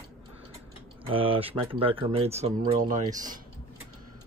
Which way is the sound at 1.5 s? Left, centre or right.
Centre.